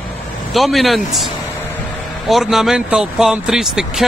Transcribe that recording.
Dominant ornamental palm trees, the